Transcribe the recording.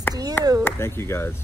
To you. Thank you guys.